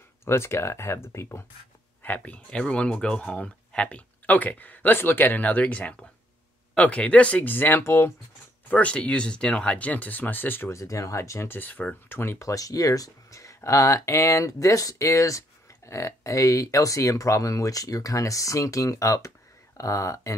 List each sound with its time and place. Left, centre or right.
0.2 s speech: left
2.0 s speech: left
8.6 s speech: centre
10.7 s speech: left
12.4 s speech: left